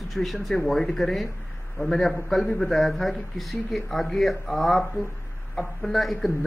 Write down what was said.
Situation से avoid करें। और मैंने आपको कल भी बताया था कि किसी के आगे आप अपना एक।